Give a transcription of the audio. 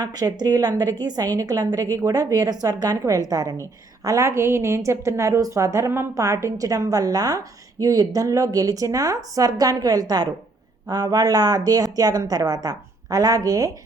క్షత్రియులందరికీ సైనికులందరికీ కూడా వీరస్వర్గానికి వెళ్తారని. అలాగే ఈయన ఏం చెప్తున్నారు? స్వధర్మం పాటించడం వల్ల ఈ యుద్ధంలో గెలిచిన స్వర్గానికి వెళ్తారు వాళ్ళ దేహత్యాగం తర్వాత. అలాగే.